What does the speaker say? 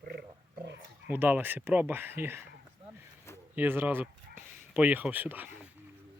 Удалася проба і зразу поїхав сюди.